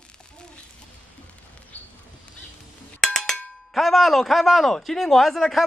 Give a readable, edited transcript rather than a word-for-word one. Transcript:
开饭了，开饭了！今天我还是来开。